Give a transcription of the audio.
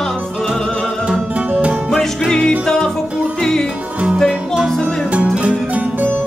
Mas gritava por ti teimosamente.